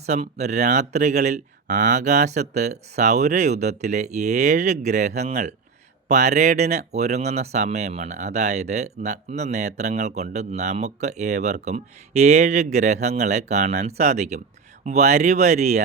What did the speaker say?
രാത്രികളിൽ ആകാശത്ത് സൗരയൂഥത്തിലെ 7 ഗ്രഹങ്ങൾ പരേഡിന് ഒരുങ്ങുന്ന സമയമാണ്. അതായത് നഗ്നനേത്രങ്ങൾ കൊണ്ട് നമുക്ക് ഏവർക്കും 7 ഗ്രഹങ്ങളെ കാണാൻ സാധിക്കും. വരി വരിയായി.